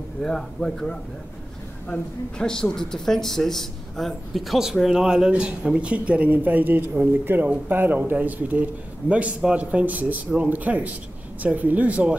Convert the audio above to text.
Yeah, woke her up there. Coastal defences, because we're an island and we keep getting invaded, or in the good old bad old days we did, most of our defences are on the coast. So if we lose all our